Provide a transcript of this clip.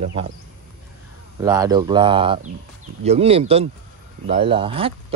Phật là được là vững niềm tin để là hát.